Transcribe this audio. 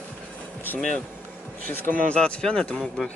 W sumie wszystko mam załatwione, to mógłbym.